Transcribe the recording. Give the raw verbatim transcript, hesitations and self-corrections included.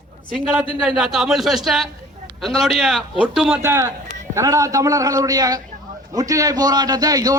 சிங்களத்தின் இந்த தமிழ் ஃபெஸ்ட எங்களுடைய ஒட்டுமொத்த கனடா தமிழர்களுடைய முற்றுகை போராட்டத்தை இதோடு.